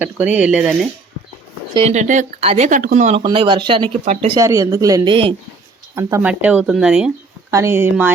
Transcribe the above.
కట్టుకొని వెళ్ళేదాన్ని. సో ఏంటంటే అదే కట్టుకుందాం అనుకున్నా, ఈ వర్షానికి పట్టు శారీ ఎందుకులేండి, అంత మట్టి అవుతుందని. కానీ మా